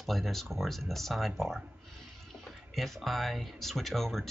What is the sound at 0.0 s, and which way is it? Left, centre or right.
Speech, centre.